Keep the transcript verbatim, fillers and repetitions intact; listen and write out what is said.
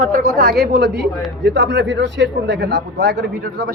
অফারটার কথা আগেই বলে দিই, যেহেতু আপনারা ভিডিওটা শেষ পর্যন্ত দেখেন না আপু, দয়া করে ভিডিওটা।